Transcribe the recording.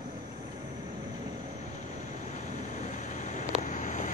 (no speech)